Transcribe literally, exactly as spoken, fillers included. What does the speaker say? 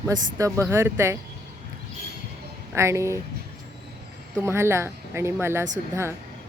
मस्त बहरत आहे आणि तुम्हाला आणि मलासुद्धा.